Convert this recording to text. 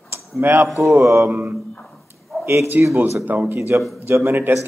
मैं आपको एक चीज़ बोल सकता हूँ कि जब मैंने टेस्ट